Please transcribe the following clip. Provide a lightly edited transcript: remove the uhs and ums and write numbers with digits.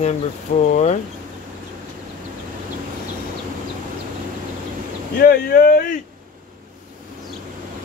Number 4. Yeah, yeah.